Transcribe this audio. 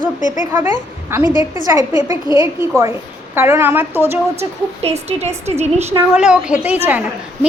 পেঁপে খাবে, আমি দেখতে চাই পেঁপে খেয়ে কি করে, কারণ আমার তোজো হচ্ছে খুব টেস্টি টেস্টি জিনিস না হলে ও খেতেই চায় না।